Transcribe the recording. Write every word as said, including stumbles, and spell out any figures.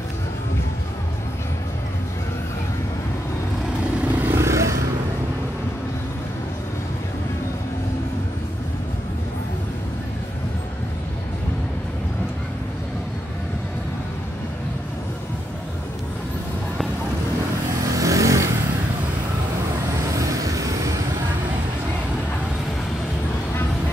(no speech)